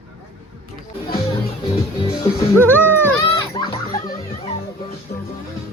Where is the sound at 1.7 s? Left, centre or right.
Left.